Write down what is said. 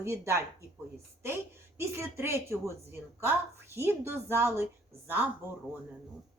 Оповідань і повістей після третього дзвінка вхід до зали заборонено.